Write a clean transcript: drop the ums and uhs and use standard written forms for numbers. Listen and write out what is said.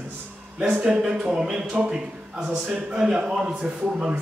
Let's get back to our main topic. As I said earlier on, it's a full.